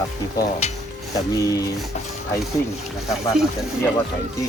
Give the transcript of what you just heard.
ครับนี่ก็จะมีไถซิ่งนะครับบ้านเราจะเรียกว่าไถซิ่ง